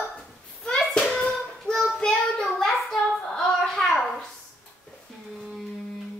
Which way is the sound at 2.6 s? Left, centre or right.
Centre.